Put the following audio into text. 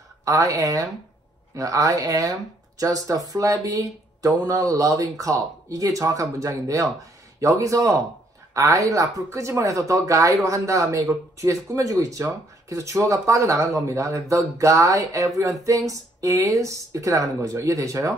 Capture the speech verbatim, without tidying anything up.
I am, I am just a flabby donut loving cop. 이게 정확한 문장인데요. 여기서 I를 앞으로 끄집어내서 the guy로 한 다음에 이걸 뒤에서 꾸며주고 있죠. 그래서 주어가 빠져나간 겁니다. The guy everyone thinks is 이렇게 나가는 거죠. 이해되셔요?